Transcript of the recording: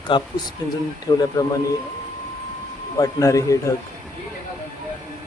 कापूस पिंजून ठेवल्याप्रमाणे वाटणारे हे ढग.